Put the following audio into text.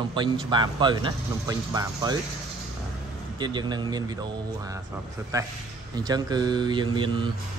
នំពេញច្បារអំពៅណាភ្នំពេញច្បារអំពៅទៀតយើងនឹងមានវីដេអូសម្រាប់ធ្វើតេស្តអញ្ចឹងគឺយើងមាន។